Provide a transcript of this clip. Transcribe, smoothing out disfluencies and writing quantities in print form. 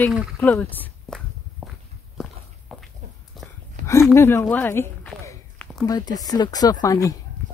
Clothes. I don't know why, but this looks so funny.